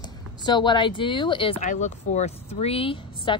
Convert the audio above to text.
So what I do is I look for 3 sections.